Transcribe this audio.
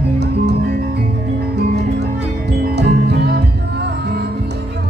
(no speech)